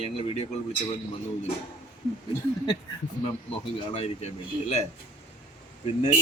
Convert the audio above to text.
ഞങ്ങൾ video call വിളിച്ചപ്പോൾ വന്നു പോകുന്നില്ല, അമ്മ മുഖം കാണാതിരിക്കാൻ വേണ്ടി അല്ലേ? പിന്നെ.